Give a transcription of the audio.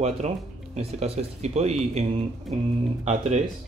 4, en este caso este tipo, y en un A3.